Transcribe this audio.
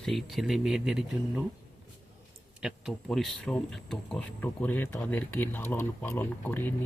সেই ছেলে মেয়েদের জন্য এত পরিশ্রম, এত কষ্ট করে তাদেরকে লালন পালন করে।